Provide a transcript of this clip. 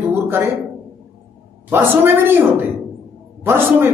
दूर करे। बरसों में भी नहीं होते, बरसों में।